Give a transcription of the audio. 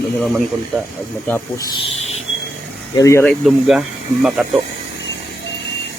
Ano lang man kunta ag matapos. Area ra it Dumga, Makato.